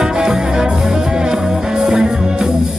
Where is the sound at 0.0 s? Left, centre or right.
Centre.